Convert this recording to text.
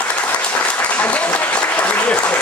А я хочу.